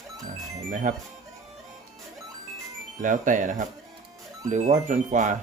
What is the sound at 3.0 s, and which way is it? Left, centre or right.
Speech, right.